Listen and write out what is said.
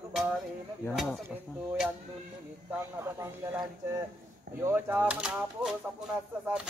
භාවේන විනාසමෙන්තෝ යන්දුන්නි මිත්තං අබමංගලං ච යෝ චාමනාපෝ සකුණස්ස.